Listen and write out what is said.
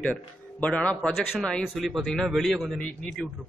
But ஆனால் projection ஆகி சொல்லி பார்த்தீங்கன்னா வெளியே கொஞ்சம் நீட்டி விட்டுருப்பாங்க.